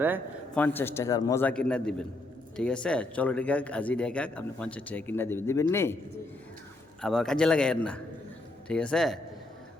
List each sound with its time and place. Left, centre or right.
0.0 s a man's voice: centre
0.6 s a man's voice: centre
7.0 s speech: centre